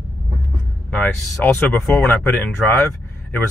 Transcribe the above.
Nice. Also, before when I put it in drive, it was